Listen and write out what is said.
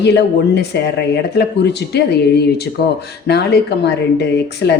ஒன்று சேர்ற இடத்துல குறிச்சிட்டு அதை எழுதி வச்சுக்கோ. 4, 2 எக்ஸில்.